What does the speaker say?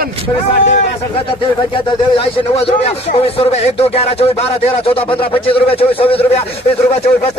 24, 60, 23, 62, 70, 23, 75, 23, 80, 90 रुपया, 2400 रुपया, 1, 2, 11, 24, 12, 13, 14, 15, 25 रुपया, 24, 26 रुपया, 20 रुपया, 24.